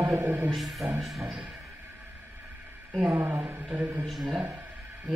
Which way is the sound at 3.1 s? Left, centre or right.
Right.